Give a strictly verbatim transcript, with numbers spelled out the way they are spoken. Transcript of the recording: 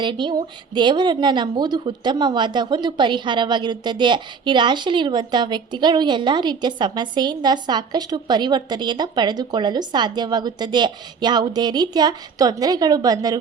ನೀವು ದೇವರನ್ನು ನಂಬುವುದು ಉತ್ತಮವಾದ ಒಂದು ಪರಿಹಾರವಾಗಿರುತ್ತದೆ. ಈ ರಾಶಿಯಲ್ಲಿರುವಂಥ ವ್ಯಕ್ತಿಗಳು ಎಲ್ಲ ರೀತಿಯ ಸಮಸ್ಯೆಯಿಂದ ಸಾಕಷ್ಟು ಪರಿವರ್ತನೆಯನ್ನು ಪಡೆದುಕೊಳ್ಳಲು ಸಾಧ್ಯವಾಗುತ್ತದೆ. ಯಾವುದೇ ರೀತಿಯ ತೊಂದರೆಗಳು ಬಂದರೂ.